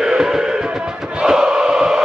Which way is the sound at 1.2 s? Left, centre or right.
Centre.